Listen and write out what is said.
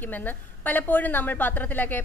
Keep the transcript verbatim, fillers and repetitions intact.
എന്ന് പലപ്പോഴും നമ്മൾ പത്രത്തിലൊക്കെ.